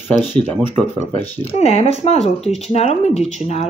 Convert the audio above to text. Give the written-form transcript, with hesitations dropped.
Felszínre? Most ott fel a felszínre? Nem, ezt már azóta is csinálom, mindig csinálom.